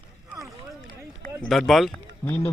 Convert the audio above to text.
Dot ball. மீண்டும்.